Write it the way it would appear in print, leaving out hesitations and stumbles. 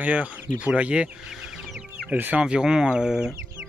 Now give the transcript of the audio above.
Du poulailler, elle fait environ